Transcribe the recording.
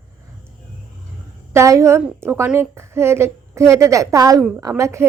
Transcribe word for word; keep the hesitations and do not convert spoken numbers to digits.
তাই হোক, ওখানে খেয়ে খেতে দারুণ। আমরা খেয়ে।